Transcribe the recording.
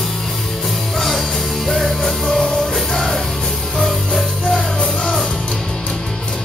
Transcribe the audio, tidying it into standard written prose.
Back in the glory days, but it's never lost.